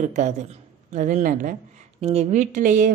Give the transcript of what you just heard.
இருக்காது. அதனால நீங்கள் வீட்டிலையே.